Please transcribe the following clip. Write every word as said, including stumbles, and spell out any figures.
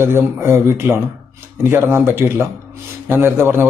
അധികം വീട്ടിലാണ്. എനിക്ക് ഇറങ്ങാൻ പറ്റിയിട്ടില്ല. ഞാൻ നേരത്തെ പറഞ്ഞ.